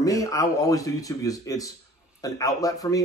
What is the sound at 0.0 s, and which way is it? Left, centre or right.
Speech, centre.